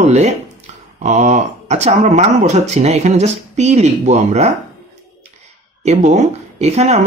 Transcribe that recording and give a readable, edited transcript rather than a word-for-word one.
তাহলে আচ্ছা, আমরা মান বসাচ্ছি না, এখানে জাস্ট পি লিখবো আমরা, এবং এখানে আমরা।